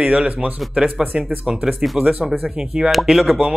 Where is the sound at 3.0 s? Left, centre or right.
Centre.